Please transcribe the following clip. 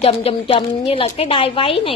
Chùm chùm chùm như là cái đai váy này.